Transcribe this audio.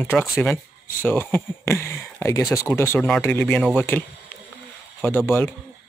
Trucks even. So I guess a scooter should not really be an overkill for the bulb.